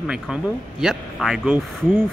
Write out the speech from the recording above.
My combo. Yep. I go full.